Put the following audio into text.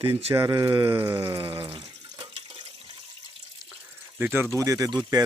3-4 litre दूध येते, दूध प्यायला.